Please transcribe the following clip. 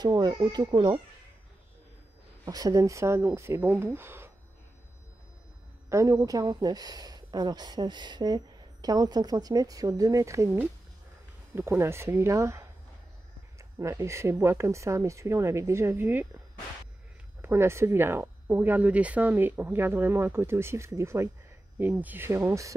Autocollant. Alors ça donne ça, donc c'est bambou. 1,49 €. Alors ça fait 45 cm sur 2,5 m. Donc on a celui-là. On a effet bois comme ça, mais celui-là on l'avait déjà vu. Après on a celui-là. Alors on regarde le dessin, mais on regarde vraiment à côté aussi, parce que des fois il y a une différence.